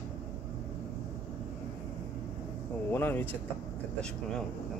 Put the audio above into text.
원하는 위치에 딱 됐다 싶으면 그냥.